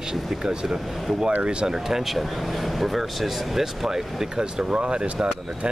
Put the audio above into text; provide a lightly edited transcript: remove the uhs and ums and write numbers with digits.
Because the wire is under tension, versus this pipe, because the rod is not under tension.